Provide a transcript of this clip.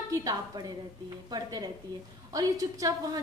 किताब पढ़े रहती है, पढ़ते रहती है और ये चुपचाप वहां।